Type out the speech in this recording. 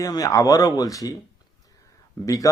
আমি আবারও বলছি, বিকাশ।